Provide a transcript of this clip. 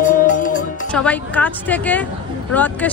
সবাই কাছ থেকে রথকে।